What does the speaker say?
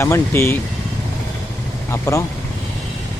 Lemon tea, அப்புறம்.